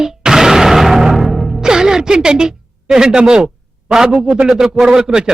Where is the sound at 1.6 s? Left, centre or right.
Right.